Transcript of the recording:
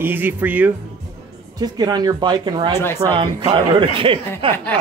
Easy for you? Just get on your bike and ride from Cairo to Cape.